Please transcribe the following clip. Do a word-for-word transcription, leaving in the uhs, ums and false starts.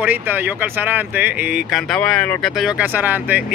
Corista de Yoskar Sarante y cantaba en la orquesta de Yoskar Sarante.